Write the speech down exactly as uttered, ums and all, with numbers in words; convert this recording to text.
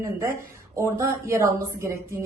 De orada yer alması gerektiğini.